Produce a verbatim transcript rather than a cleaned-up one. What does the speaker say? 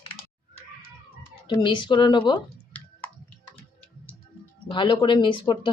একটু মিক্স করে নেবো, ভালো করে মিক্স করতে।